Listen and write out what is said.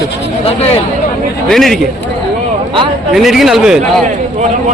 రెండింటికి 40,000.